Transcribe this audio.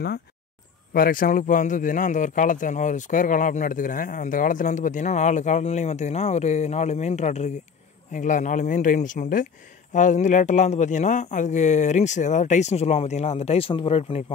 For example இப்போ வந்து பார்த்திங்கன்னா அந்த ஒரு காலத்தை நான் ஒரு ஸ்கொயர் காலம் அப்படின்னு எடுத்துக்கிறேன். அந்த காலத்தில் வந்து பார்த்திங்கன்னா 4 காலத்துலேயும் பார்த்திங்கன்னா ஒரு 4 மெயின் ராட் இருக்குது, ஓகேங்களா? 4 மெயின் ரெயின்ஃபோர்ஸ்மெண்ட்டு. அது வந்து லேட்டரெலாம் வந்து பார்த்திங்கன்னா அதுக்கு ரிங்ஸ், அதாவது டைஸ்னு சொல்லுவாங்க பார்த்திங்களா, அந்த டைஸ் வந்து ப்ரொவைட் பண்ணியிருப்பாங்க.